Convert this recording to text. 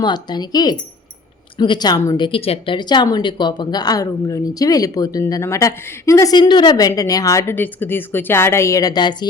మొత్తానికి ఇంకా చాముండికి చెప్తాడు. చాముండి కోపంగా ఆ రూమ్లో నుంచి వెళ్ళిపోతుందన్నమాట. ఇంకా సింధూర వెంటనే హార్డ్ డిస్క్ తీసుకొచ్చి ఆడ ఈడ దాచి.